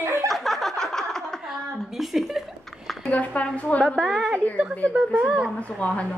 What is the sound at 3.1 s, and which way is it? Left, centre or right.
Speech, left.